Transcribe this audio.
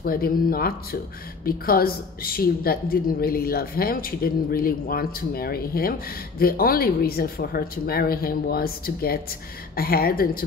Him not to, because she didn't really love him. She didn't really want to marry him. The only reason for her to marry him was to get ahead and to